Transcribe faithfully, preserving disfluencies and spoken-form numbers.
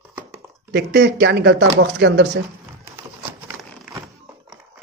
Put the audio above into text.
देखते हैं क्या निकलता है बॉक्स के अंदर से।